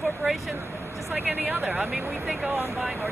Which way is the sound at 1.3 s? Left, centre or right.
Right.